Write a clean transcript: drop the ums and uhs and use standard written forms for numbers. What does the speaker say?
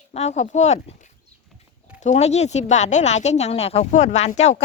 มาเอาข้าวโพด ถุงละ 20 บาทได้หลายจังหยังเนี่ยข้าวโพดหวานเจ้า